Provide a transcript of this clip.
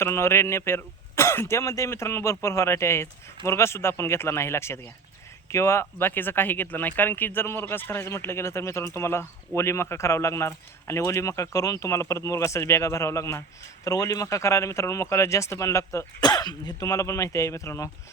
मित्रांनो, red Napier, त्यामध्ये मित्रांनो भरपूर व्हरायटी आहेत. मुरगासुद्धा आपण घेतला नाही, लक्षात घ्या, किंवा बाकीचं काही घेतलं नाही. कारण की जर मुरगास करायचं म्हटलं गेलं तर मित्रांनो तुम्हाला ओली मका करावं लागणार आणि ओली मका करून तुम्हाला परत मुरगासाच बॅगा भरावं लागणार. तर ओली मका करायला मित्रांनो मकाला जास्त पण लागतं, हे तुम्हाला पण माहिती आहे मित्रांनो.